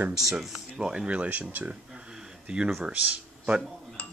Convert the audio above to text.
Terms of, well, in relation to the universe. But